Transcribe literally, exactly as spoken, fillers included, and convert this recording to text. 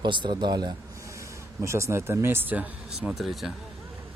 Пострадали. Мы сейчас на этом месте. Смотрите.